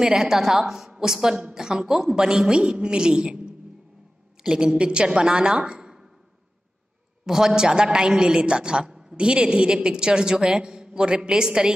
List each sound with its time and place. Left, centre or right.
0.0 s a woman's voice: centre
7.2 s a woman's voice: centre